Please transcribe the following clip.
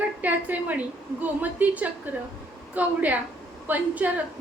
कट्ट्याचे मणी, गोमती चक्र, कवड्या, पंचरत्न.